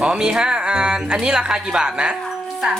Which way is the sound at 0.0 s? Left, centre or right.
Centre.